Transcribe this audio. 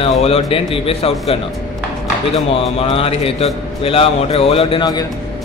ඕවර්ලෝඩ් එකෙන් 3 phase out කරනවා. අපි හිතමු මොනවා හරි හේතුවක් වෙලා මෝටරේ ඕවර්ලෝඩ් වෙනවා කියලා.